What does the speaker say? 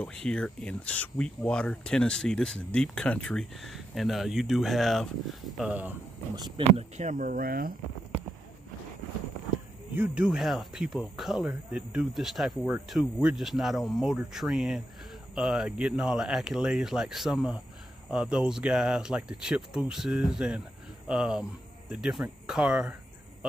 Here in Sweetwater, Tennessee. This is deep country, and you do have, I'm gonna spin the camera around. You do have people of color that do this type of work too. We're just not on Motor Trend getting all the accolades like some of those guys, like the Chip Fooses and the different car